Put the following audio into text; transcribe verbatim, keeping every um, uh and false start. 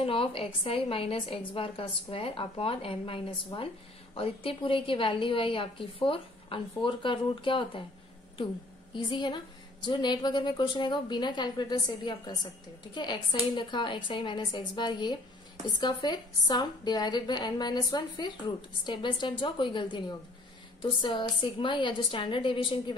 Of x i minus x bar का square upon n minus one और इतने पूरे की वैल्यू आई आपकी four, and four का रूट क्या होता है? टू। इजी है ना? जो नेट वगैरह में क्वेश्चन आएगा, बिना कैलकुलेटर से भी आप कर सकते हो, ठीक है। एक्स आई लिखा, x i minus x bar, ये इसका फिर sum divided by n minus one, फिर root. Step by step जाओ, कोई गलती नहीं होगी। तो सिग्मा या जो स्टैंडर्ड डेविएशन की।